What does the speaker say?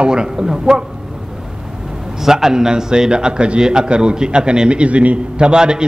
Wurin. Sa'an nan sai da aka je aka roƙi, aka nemi izini, ta ba da.